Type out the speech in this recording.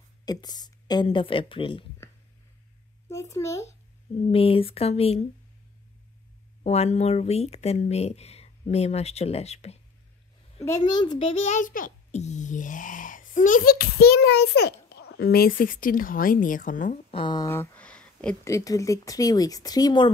It's end of April. It's May. May is coming. One more week, then May মাস চলে আসবে। That means baby আসবে। Yes. May 16 হয়েছে। May 16 হয়নি এখনো। It will take 3 weeks, three more.